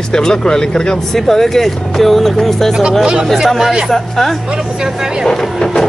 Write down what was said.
Hablar con el encargado. Sí, para ver qué onda, cómo está esa. Está mal, está. ¿Ah? Hoy lo pusieron todavía.